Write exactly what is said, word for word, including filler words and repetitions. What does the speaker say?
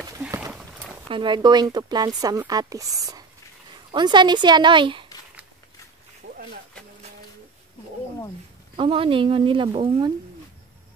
And we're going to plant some atis. Unsa ni siya, Noy? Buongon. O mao ni ingon nila buongon.